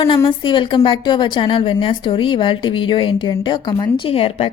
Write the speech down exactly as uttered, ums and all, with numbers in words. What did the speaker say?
నమస్తే, welcome back to our channel Venya Story. ఇవాళ video ఏంటి అంటే ఒక మంచి హెయిర్ ప్యాక్.